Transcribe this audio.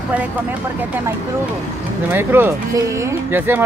Puede comer porque es de maíz crudo. ¿De maíz crudo? Sí. Y así es.